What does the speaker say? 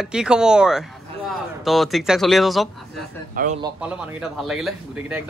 কি খবৰ? তো ঠিক ঠাক চলি আছে চব? আৰু লগ পালো মানুহকেইটা, ভাল লাগিলে গোটেইকেইটা। একদম।